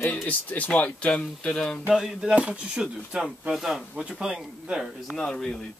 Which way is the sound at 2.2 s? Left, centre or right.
Centre.